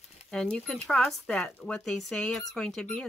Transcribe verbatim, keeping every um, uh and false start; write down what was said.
And you can trust that what they say it's going to be.